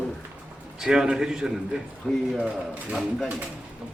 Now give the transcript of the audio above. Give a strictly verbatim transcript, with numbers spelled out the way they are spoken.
제안을 해주셨는데 거의야 맞는 거 아니야.